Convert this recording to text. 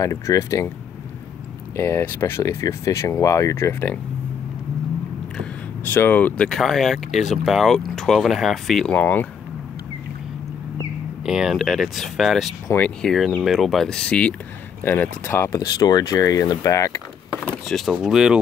Kind of drifting, especially if you're fishing while you're drifting. So the kayak is about 12.5 feet long, and at its fattest point here in the middle by the seat and at the top of the storage area in the back, it's just a little